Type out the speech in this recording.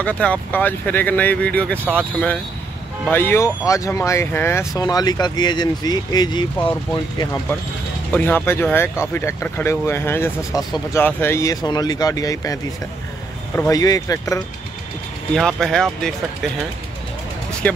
स्वागत है आपका आज फिर एक नई वीडियो के साथ में। भाइयों आज हम आए हैं सोनालिका की agency AG power point के यहाँ पर, और यहाँ पे जो है काफ़ी ट्रैक्टर खड़े हुए हैं, जैसे 750 है, ये सोनालिका DI 35 है। और भाइयों एक ट्रैक्टर यहाँ पे है, आप देख सकते हैं। इसके।